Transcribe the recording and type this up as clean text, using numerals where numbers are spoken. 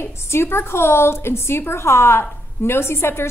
Super cold and super hot, nociceptors.